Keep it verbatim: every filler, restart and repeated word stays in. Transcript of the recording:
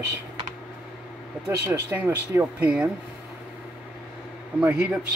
But this is a stainless steel pan. I'm going to heat up